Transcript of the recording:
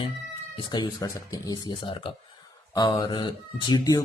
इसका यूज़ कर सकते हैं ACSR का। और GTO।